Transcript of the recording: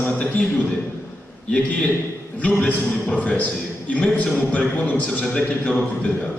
Саме такі люди, які люблять свою професію. І ми в цьому переконуємося вже декілька років підряд.